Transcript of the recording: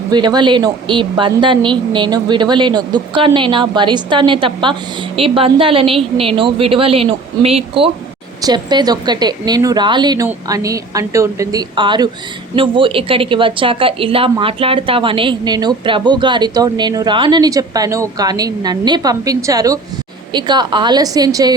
విడవలేను, ఈ బంధాన్ని నేను విడవలేను. దుఃఖాన్నైనా భరిస్తానే తప్ప ఈ బంధాలని నేను విడవలేను. మీకు చెప్పేదొక్కటే, నేను రాలేను అని అంటూ ఉంటుంది ఆరు. నువ్వు ఇక్కడికి వచ్చాక ఇలా మాట్లాడతావనే నేను ప్రభు గారితో నేను రానని చెప్పాను, కానీ నన్నే పంపించారు. ఇక ఆలస్యం.